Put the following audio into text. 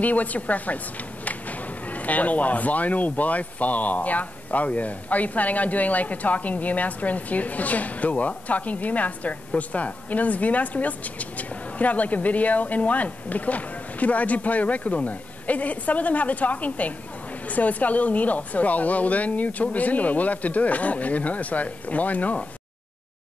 What's your preference? Analog. Vinyl by far. Yeah? Oh, yeah. Are you planning on doing like a talking Viewmaster in the future? The what? Talking Viewmaster. What's that? You know those Viewmaster wheels? You could have like a video in one. It'd be cool. Yeah, but how do you play a record on that? Some of them have the talking thing. So it's got a little needle. So well, then you talked us into it. We'll have to do it, won't we? You know, it's like, why not?